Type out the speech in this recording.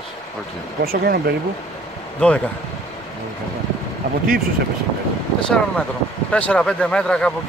Okay. Πόσο χρόνο περίπου; 12. Από τι ύψος έπεσε κάτω; 4 μέτρων. 4-5 μέτρα κάπου.